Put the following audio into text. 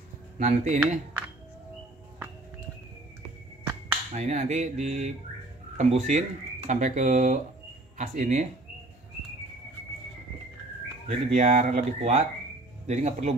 Nah, nanti ini, nah ini nanti ditembusin sampai ke as ini. Jadi biar lebih kuat, jadi nggak perlu.